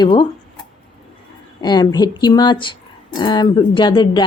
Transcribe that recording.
দেব। ভেটকি মাছ যাদের।